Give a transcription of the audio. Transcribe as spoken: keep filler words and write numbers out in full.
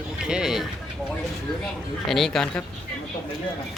โอเค แค่นี้ก่อนครับ มันตกไม่เยอะนะ